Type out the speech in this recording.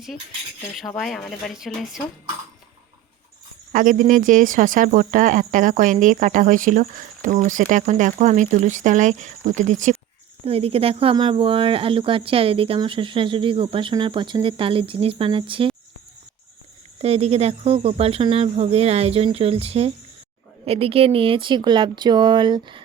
তো সবাই আমাদের বাড়ি চলে এসো। আগের দিনে যে শশার বোর্ডটা 1 টাকা কয়েন দিয়ে কাটা হয়েছিল, তো সেটা এখন দেখো আমি তুলসী তলায় পুঁতে দিচ্ছি। তো এদিকে দেখো আমার বর আলু কাটছে, আর এদিকে আমার শ্বশুর শাশুড়ি গোপাল সোনার পছন্দের তালের জিনিস বানাচ্ছে। তো এদিকে দেখো গোপাল সোনার ভোগের আয়োজন চলছে। এদিকে নিয়েছি গোলাপ জল।